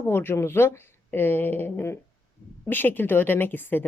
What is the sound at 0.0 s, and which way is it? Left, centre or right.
A woman's voice, left.